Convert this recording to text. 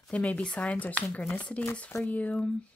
They may be signs or synchronicities for you.